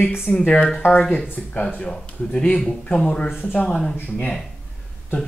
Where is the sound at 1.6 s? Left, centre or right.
Centre.